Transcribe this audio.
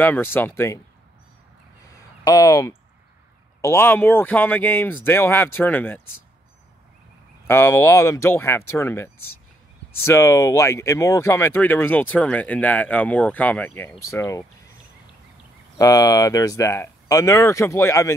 Remember something. A lot of Mortal Kombat games, they don't have tournaments. A lot of them don't have tournaments. So, like, in Mortal Kombat 3, there was no tournament in that Mortal Kombat game. So, there's that. Another complaint I've been